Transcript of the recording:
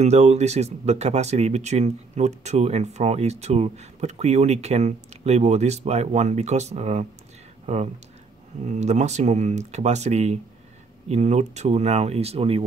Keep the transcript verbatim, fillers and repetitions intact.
Even though this is the capacity between node two and four is two, but we only can label this by one because uh, uh, the maximum capacity in node two now is only.